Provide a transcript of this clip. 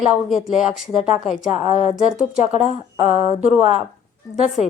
लावून घेतले, अक्षदा टाकायच्या. जर तुमच्याकडं दुर्वा नसेल.